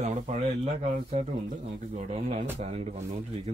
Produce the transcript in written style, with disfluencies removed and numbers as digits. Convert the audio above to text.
നമ്മുടെ പഴയ എല്ലാ കളർ ചാർട്ടും ഉണ്ട്. നമുക്ക് ഗോഡൗണിലാണ് സാധനങ്ങൾ വന്നുകൊണ്ടിരിക്കുന്നത്.